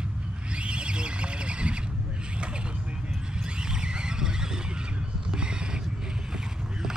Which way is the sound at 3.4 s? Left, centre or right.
Right.